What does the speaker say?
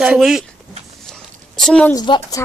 So, someone's wrecked.